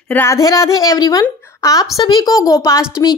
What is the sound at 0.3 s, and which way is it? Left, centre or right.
Speech, left.